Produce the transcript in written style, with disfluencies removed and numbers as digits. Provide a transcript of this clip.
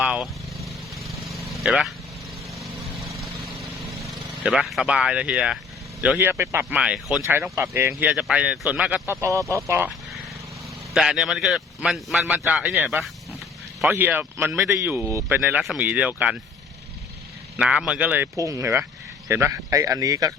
าๆเห็นปะ เห็นปะสบายเลยเฮีย เดี๋ยวเฮียไปปรับใหม่ คนใช้ต้องปรับเองเฮียจะไปส่วนมากก็ต่อต่อต่อต่อ แต่เนี่ยมันก็มันจะไอเนี่ยเห็นปะ เพราะเฮียมันไม่ได้อยู่เป็นในรัศมีเดียวกัน น้ำมันก็เลยพุ่งเห็นปะเห็นปะไออันนี้ก็